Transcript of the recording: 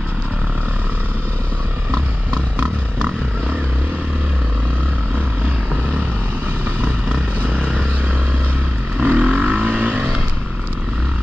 (no speech)